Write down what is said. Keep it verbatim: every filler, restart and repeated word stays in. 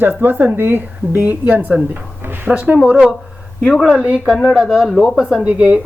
ಜತ್ವ ಸಂಧಿ, D N ಸಂಧಿ. ಪ್ರಶ್ನೆ ಮೂರು, ಇವುಗಳಲ್ಲಿ ಕನ್ನಡದ ಲೋಪಸಂಧಿಗೆ.